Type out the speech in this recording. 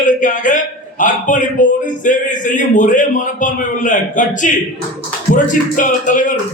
மக்களுக்காக அர்ப்பணிப்போடு சேவை செய்யும் ஒரே மனப்பான்மை உள்ள கட்சி புரட்சி தலைவர்.